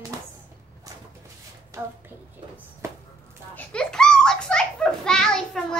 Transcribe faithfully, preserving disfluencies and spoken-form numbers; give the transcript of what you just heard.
Of pages. This kind of looks like Valley from.